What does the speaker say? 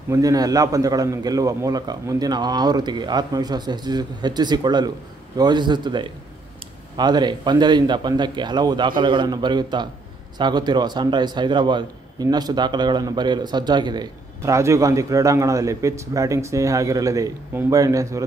ಮುಂದಿನ ಎಲ್ಲಾ ಪಂದ್ಯಗಳನ್ನು ಗೆಲ್ಲುವ ಮೂಲಕ ಮುಂದಿನ ಆವೃತ್ತಿಗೆ ಆತ್ಮವಿಶ್ವಾಸ ಹೆಚ್ಚಿಸಿಕೊಳ್ಳಲು ಯೋಜಿಸುತ್ತಿದೆ. ಆದರೆ ಪಂದ್ಯದಿಂದ ಪಂದ್ಯಕ್ಕೆ ಹಲವು ದಾಖಲೆಗಳನ್ನು ಬರೆಯುತ್ತಾ ಸಾಗುತ್ತಿರುವ ಸನ್ರೈಸರ್ಸ್ ಹೈದರಾಬಾದ್ ಇನ್ನಷ್ಟು ದಾಖಲೆಗಳನ್ನು ಬರೆಯಲು ಸಜ್ಜಾಗಿದೆ. ರಾಜೀವ್ ಗಾಂಧಿ ಕ್ರೀಡಾಂಗಣದಲ್ಲಿ ಪಿಚ್ ಬ್ಯಾಟಿಂಗ್ ಸ್ನೇಹಿಯಾಗಿರಲಿದೆ. ಮುಂಬೈ ಇಂಡಿಯನ್ಸ್ ವಿರುದ್ಧ.